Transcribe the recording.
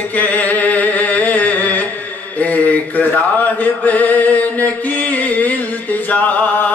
के एक राहिब ने की इल्तिजा।